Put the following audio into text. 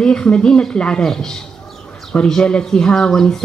تاريخ مدينة العرائش ورجالتها.